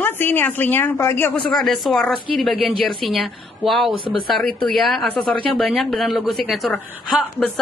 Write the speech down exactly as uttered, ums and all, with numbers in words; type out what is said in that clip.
Banget sih ini aslinya, apalagi aku suka ada Swarovski di bagian jersey-nya. Wow, sebesar itu ya. Aksesorisnya banyak dengan logo signature H besar.